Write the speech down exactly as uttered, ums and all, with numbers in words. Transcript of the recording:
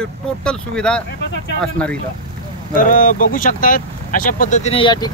Total सुविधा असणार इथं. तर बघू शकतायत अशा पद्धतीने या ठिकाणी.